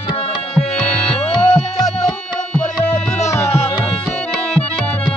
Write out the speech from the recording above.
او چاته وکړم فریادونه.